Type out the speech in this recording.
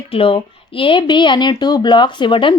లో ఏ, బి అనే two blocks ఇవ్వడం.